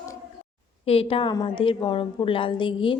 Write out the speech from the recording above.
এটা আমাদের বহরমপুর লালদিঘির।